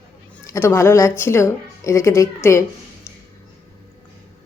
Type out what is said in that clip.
এত ভালো লাগছিল এদেরকে দেখতে।